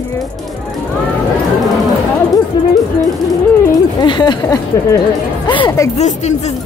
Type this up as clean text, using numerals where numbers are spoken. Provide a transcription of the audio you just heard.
Existence is